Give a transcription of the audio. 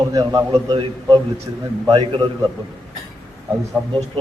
പറഞ്ഞ എറണാകുളത്ത് ഇപ്പോൾ വിളിച്ചിരുന്ന ഇമ്പായിക്കട ഒരു ക്ലബ്ബുണ്ട്. അത് സന്തോഷ്.